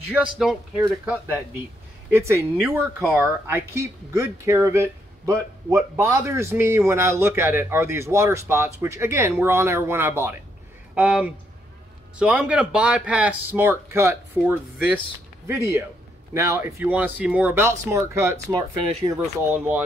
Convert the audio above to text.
Just don't care to cut that deep. It's a newer car. I keep good care of it, but what bothers me when I look at it are these water spots, which again, were on there when I bought it. So I'm gonna bypass SmartCut for this video. Now, if you wanna see more about SmartCut, Smart Finish, Universal All-in-One,